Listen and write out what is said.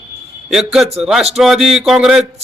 एकच राष्ट्रवादी काँग्रेस.